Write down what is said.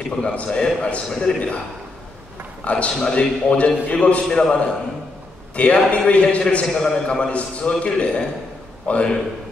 깊은 감사의 말씀을 드립니다. 아침 아직 오전 7시입니다만은 대한민국의 현실을 생각하면 가만히 있을 수 없길래 오늘